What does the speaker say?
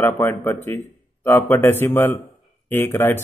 12.25, तो आपका डेसिमल एक राइट।